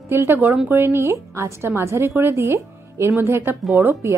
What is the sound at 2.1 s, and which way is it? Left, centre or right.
Speech, right.